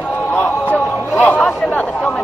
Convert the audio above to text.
So you were talking about the film.